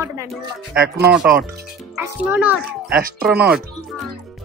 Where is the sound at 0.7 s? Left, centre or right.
Right.